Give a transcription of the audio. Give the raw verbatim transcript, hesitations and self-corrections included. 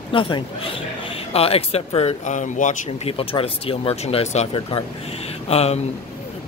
Nothing. Uh, except for um, watching people try to steal merchandise off your cart. Um,